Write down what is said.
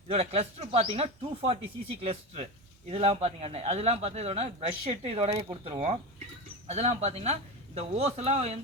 இதோட கிளஸ்டர் பார்த்தீங்கன்னா 240 cc cluster. இதெல்லாம் பார்த்தீங்கன்னா அதெல்லாம் பார்த்தா இதோட ப்ரஷ் எட்டு இதோடவே கொடுத்துருவோம். அதெல்லாம் பார்த்தீங்கன்னா இந்த ஓஸ் எல்லாம் வந்து.